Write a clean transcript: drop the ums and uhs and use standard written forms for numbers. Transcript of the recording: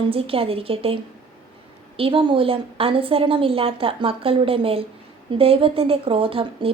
വഞ്ചിക്കാതിരിക്കട്ടെ. ഇവ മൂലം അനുസരണമില്ലാത്ത മക്കളുടെ മേൽ ദൈവത്തിന്റെ ക്രോധം.